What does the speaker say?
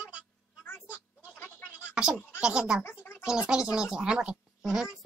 Вообще 5 лет дал. Именно исправительные эти работы. Угу.